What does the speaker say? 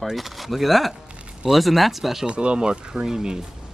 Party. Look at that. Well, isn't that special? It's a little more creamy.